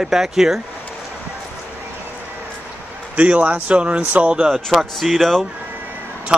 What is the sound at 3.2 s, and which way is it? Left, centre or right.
Speech, right.